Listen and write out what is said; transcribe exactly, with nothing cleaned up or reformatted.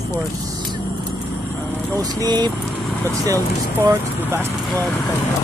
Force. Uh, no sleep, but still do sports, do basketball, do taekwondo.